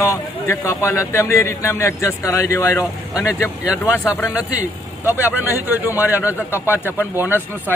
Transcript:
જે કપાલ તેમને એ રીતના એમને એડજસ્ટ કરાવી દેવાય રહ્યો. અને જે એડવાન્સ આપણે નથી તો આપણે નહીં જોઈતું, મારે એડવાન્સ કપાત છે, પણ બોનસનું.